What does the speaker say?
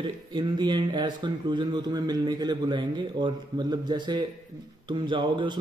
In the end as conclusion वो तुम्हें मिलने के लिए बुलाएंगे और मतलब जैसे तुम जाओगे उस।